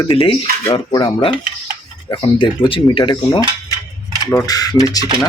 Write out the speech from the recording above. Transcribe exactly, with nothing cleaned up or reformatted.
দিলেই দেওয়ার পরে আমরা এখন দেখবো যে মিটারে কোনো লোড নিচ্ছে কিনা।